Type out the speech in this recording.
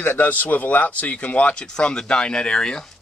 That does swivel out so you can watch it from the dinette area.